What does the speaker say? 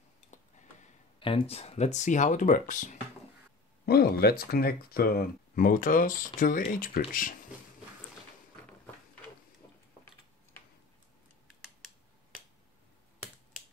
And let's see how it works. Well, let's connect the motors to the H-bridge.